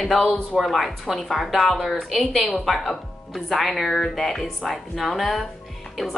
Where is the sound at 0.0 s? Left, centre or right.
Centre.